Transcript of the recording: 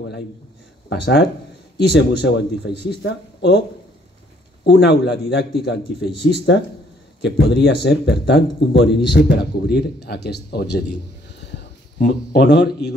L'any passat, i museu antifeixista o una aula didàctica antifeixista que podria ser, per tant, un bon inici per a cobrir aquest objectiu. Honor i